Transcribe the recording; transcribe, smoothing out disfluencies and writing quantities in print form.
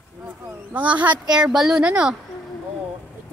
Mga hot air balloon, ano? Oo.